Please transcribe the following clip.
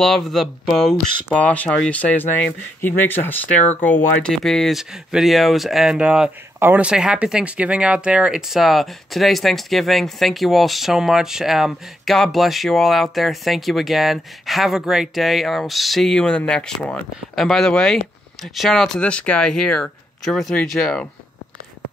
Love the Bo Sposh, how you say his name. He makes a hysterical YTPs videos, and I want to say happy Thanksgiving out there. It's today's Thanksgiving. Thank you all so much. God bless you all out there. Thank you again. Have a great day, and I will see you in the next one. And by the way, shout out to this guy here, Driver 3 Joe.